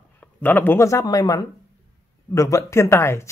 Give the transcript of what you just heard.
Đó là bốn con giáp may mắn được vận thiên tài.